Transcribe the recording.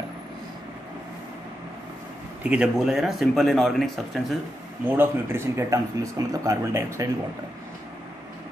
ठीक है, जब बोला जा रहा है simple inorganic substances mode of nutrition के टर्म्स में, इसका मतलब carbon dioxide and water.